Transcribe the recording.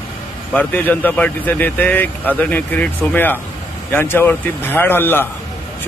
भारतीय जनता पार्टीचे नेते आदरणीय किरीट सोमय्या यांच्यावरती भ्याड हल्ला.